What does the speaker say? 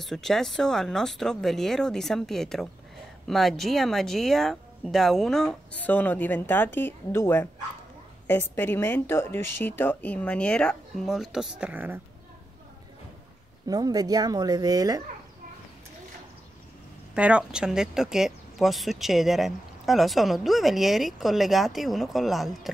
Successo al nostro veliero di San Pietro. Magia, magia, da uno sono diventati due. Esperimento riuscito in maniera molto strana. Non vediamo le vele, però ci hanno detto che può succedere. Allora, sono due velieri collegati uno con l'altro.